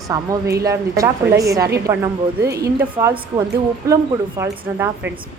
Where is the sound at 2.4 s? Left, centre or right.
Right.